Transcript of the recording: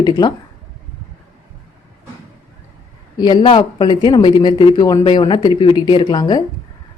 விட்டுக்கலாம். எல்லா அப்பளத்தையும் நம்ம இதுமாரி திருப்பி ஒன் பை ஒன்னாக திருப்பி விட்டுக்கிட்டே இருக்கலாங்க.